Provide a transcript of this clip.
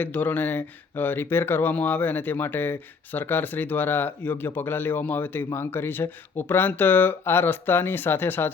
ધોરણે રિપેર કરવામાં આવે અને તે માટે સરકારશ્રી દ્વારા યોગ્ય પગલાં લેવામાં આવે તેવી માંગ કરી છે. ઉપરાંત આ રસ્તાની સાથે સાથે.